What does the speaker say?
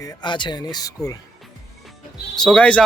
આ છે એની school. So guys.